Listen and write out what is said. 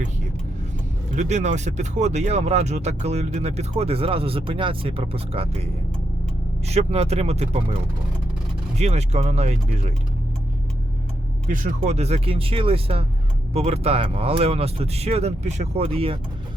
Перехід. Людина ось підходить, я вам раджу так, коли людина підходить, зразу зупинятися і пропускати її, щоб не отримати помилку. Жіночка, вона навіть біжить. Пішоходи закінчилися, повертаємо. Але у нас тут ще один пішохід є.